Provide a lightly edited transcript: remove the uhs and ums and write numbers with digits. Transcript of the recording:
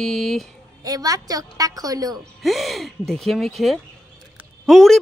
এবার চোখটা খোলো। দেখি আমি খেয়ে। ওরে।